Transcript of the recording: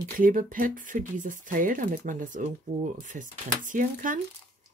Ein Klebepad für dieses Teil, damit man das irgendwo fest platzieren kann.